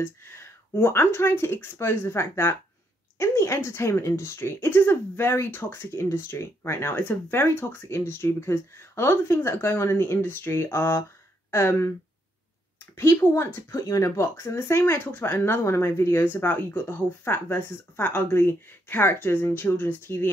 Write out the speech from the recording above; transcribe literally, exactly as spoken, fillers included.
Well, I'm trying to expose the fact that in the entertainment industry, it is a very toxic industry right now. It's a very toxic industry because a lot of the things that are going on in the industry are, um, people want to put you in a box. In the same way I talked about in another one of my videos about you got the whole fat versus fat ugly characters in children's T V.